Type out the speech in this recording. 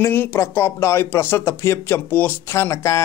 និងប្រកបដោយប្រសិទ្ធភាពចំពោះស្ថានភាព។